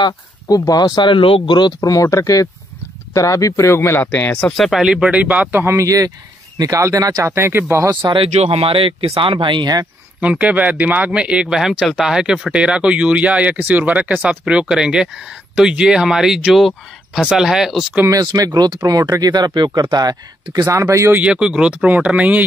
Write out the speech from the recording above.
को बहुत सारे लोग ग्रोथ प्रमोटर के तरह भी प्रयोग में लाते हैं। सबसे पहली बड़ी बात तो हम ये निकाल देना चाहते हैं कि बहुत सारे जो हमारे किसान भाई हैं उनके दिमाग में एक वहम चलता है कि फटेरा को यूरिया या किसी उर्वरक के साथ प्रयोग करेंगे तो ये हमारी जो फसल है उसको में उसमें ग्रोथ प्रमोटर की तरह प्रयोग करता है। तो किसान भाइयों, ये कोई ग्रोथ प्रमोटर नहीं है।